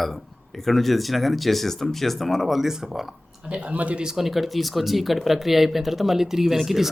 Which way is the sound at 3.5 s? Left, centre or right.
Right.